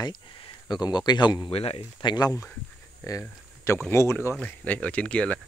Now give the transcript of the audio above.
Rồi còn có cây hồng với lại thanh long, trồng cả ngô nữa các bác này. Đấy, ở trên kia là.